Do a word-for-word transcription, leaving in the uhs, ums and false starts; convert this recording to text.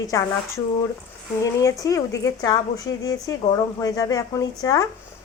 চানাচুর নিয়ে নিয়েছি। ওদিকে চা বসিয়ে দিয়েছি, গরম হয়ে যাবে এখনই চা।